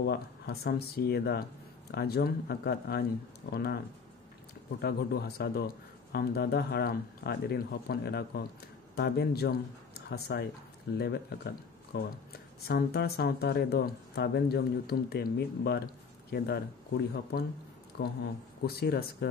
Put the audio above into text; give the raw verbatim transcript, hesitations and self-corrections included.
ᱠᱚᱣᱟᱜ ᱦᱟᱥᱟᱢ ᱥᱤᱭᱮᱫᱟ? ᱟᱸᱡᱚᱢ ᱟᱠᱟᱫ ᱟᱹᱧ ᱚᱱᱟ ᱯᱚᱴᱟᱜᱷᱩᱴᱩ ᱦᱟᱥᱟ ᱫᱚ ᱟᱢ ᱫᱟᱫᱟ ᱦᱟᱲᱟᱢ ᱟᱡ ᱨᱤᱱ ᱦᱚᱯᱚᱱ ᱮᱨᱟ ᱠᱚ ᱛᱟᱵᱮᱱ ᱡᱚᱢ ᱦᱟᱥᱟᱭ ᱞᱮᱵᱮᱫ ᱟᱠᱟᱫ ᱠᱚᱣᱟ᱾ ᱥᱟᱱᱛᱟᱲ ᱥᱟᱶᱛᱟ ᱨᱮᱫᱚ ᱛᱟᱵᱮᱱ ᱡᱚᱢ ᱧᱩᱛᱩᱢ ᱛᱮ ᱢᱤᱫ ᱵᱟᱨ ᱠᱮᱫᱟᱨ ᱠᱩᱲᱤ ᱦᱚᱯᱚᱱ ᱠᱚᱦᱚᱸ ᱠᱩᱥᱤ ᱨᱟᱹᱥᱠᱟᱹ᱾